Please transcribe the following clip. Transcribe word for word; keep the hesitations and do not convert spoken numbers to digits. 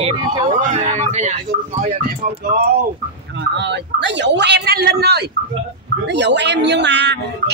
Cái nhà cô coi đẹp không cô? Trời ơi, nó dụ em đó anh Linh ơi. Nó dụ em nhưng mà.